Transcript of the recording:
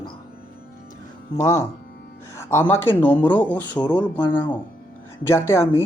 মা, আমাকে নম্র ও সরল বানাও, যাতে আমি।